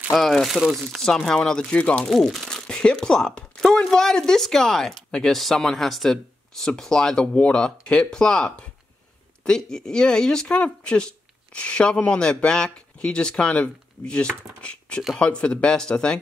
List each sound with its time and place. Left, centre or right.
0.1 s speech: centre
1.8 s speech: left
2.0 s speech: centre